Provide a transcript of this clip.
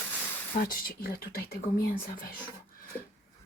Patrzcie, ile tutaj tego mięsa weszło.